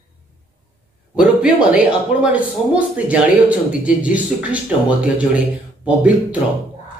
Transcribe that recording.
ମୋର ପ୍ରିୟମାନେ, ଆପଣମାନେ ସମସ୍ତେ ଜାଣିଅଛନ୍ତି ଯେ ଯୀଶୁ ଖ୍ରୀଷ୍ଟ ମଧ୍ୟ ଜଣେ ପବିତ୍ର।